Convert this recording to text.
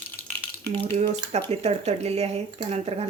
मोहरी व्यवस्थित आपली तडतडलेली आहे. त्यानंतर घालणार.